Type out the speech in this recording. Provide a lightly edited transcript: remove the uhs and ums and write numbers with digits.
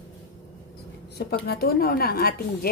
So, pag natunaw na ang ating